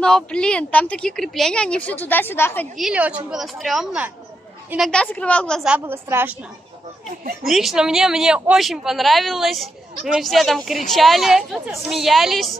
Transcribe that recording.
Но, блин, там такие крепления, они все туда-сюда ходили, очень было стрёмно. Иногда закрывал глаза, было страшно. Лично мне очень понравилось. Мы все там кричали, смеялись.